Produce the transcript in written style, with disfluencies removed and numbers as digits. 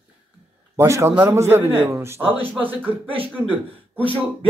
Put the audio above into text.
Başkanlarımız da biliyor bunu işte. Alışması 45 gündür. Kuşu.